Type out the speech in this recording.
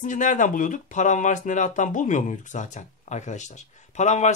Nereden buluyorduk? Param varsa nereye attan bulmuyor muyduk zaten arkadaşlar? Param varsa.